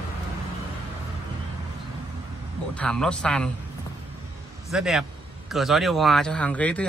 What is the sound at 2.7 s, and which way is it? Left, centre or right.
Speech, centre.